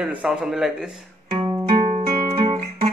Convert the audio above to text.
It'll sound something like this.